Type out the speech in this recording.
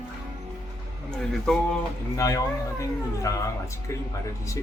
오늘도 임나영 선생님이랑 마취크림 바르기.